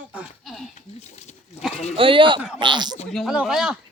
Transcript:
Ay, Ano, kaya?